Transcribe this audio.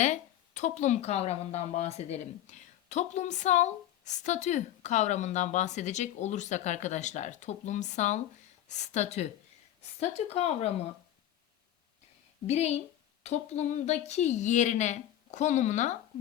Toplum kavramından bahsedelim. Toplumsal statü kavramından bahsedecek olursak arkadaşlar, toplumsal statü. Statü kavramı bireyin toplumdaki yerine, konumuna.